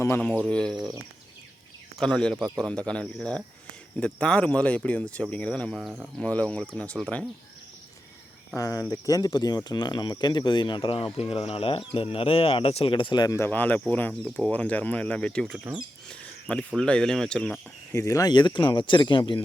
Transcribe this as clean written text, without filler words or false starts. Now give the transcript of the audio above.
நம்ம ஒரு காணொலியில் பார்க்க போகிறோம். அந்த காணொலியில் இந்த தார் முதல்ல எப்படி வந்துச்சு அப்படிங்கிறத நம்ம முதல்ல உங்களுக்கு நான் சொல்கிறேன். இந்த கேந்திப்பதியம் வெட்டணும், நம்ம கேந்திப்பதி நடுறோம் அப்படிங்கிறதுனால இந்த நிறைய அடைச்சல் கிடச்சலாக இருந்த வாழை பூரா வந்து இப்போ ஓரஞ்சாரமாக எல்லாம் வெட்டி விட்டுட்டோம். மாதிரி ஃபுல்லாக இதுலேயும் வச்சுருந்தோம். இதெல்லாம் எதுக்கு நான் வச்சுருக்கேன் அப்படின்னா.